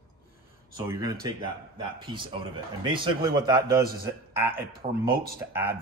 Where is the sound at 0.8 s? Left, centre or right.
Centre.